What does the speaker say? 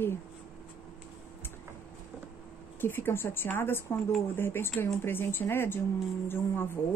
Que ficam chateadas quando, de repente, ganhou um presente, né, de um avô.